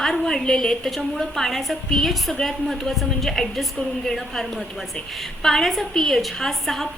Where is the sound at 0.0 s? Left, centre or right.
Centre.